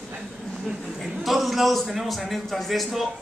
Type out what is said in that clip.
En todos lados tenemos anécdotas de esto.